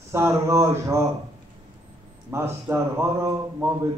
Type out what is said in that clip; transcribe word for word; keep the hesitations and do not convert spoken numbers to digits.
سرواژها، مصدرها را ما به.